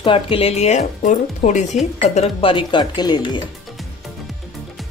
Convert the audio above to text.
काट के ले लिया है और थोड़ी सी अदरक बारीक काट के ले लिया है।